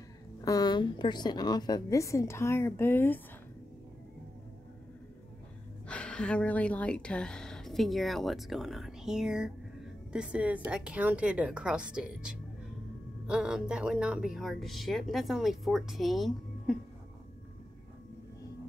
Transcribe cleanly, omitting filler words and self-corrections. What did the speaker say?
Percent off of this entire booth. I really like to figure out what's going on here. This is a counted cross stitch. That would not be hard to ship. That's only 14.